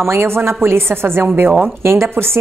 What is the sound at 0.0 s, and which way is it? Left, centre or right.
A woman's voice, right.